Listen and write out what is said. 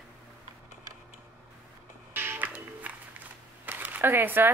Okay, so I